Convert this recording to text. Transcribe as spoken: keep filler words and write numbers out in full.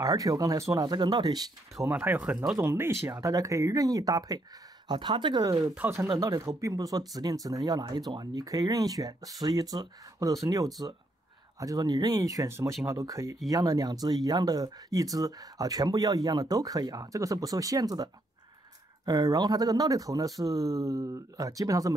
而且我刚才说了，这个烙铁头嘛，它有很多种类型啊，大家可以任意搭配啊。它这个套餐的烙铁头并不是说指定只能要哪一种啊，你可以任意选十一只或者是六只啊，就是说你任意选什么型号都可以，一样的两只，一样的一只啊，全部要一样的都可以啊，这个是不受限制的。呃，然后它这个烙铁头呢是呃基本上是。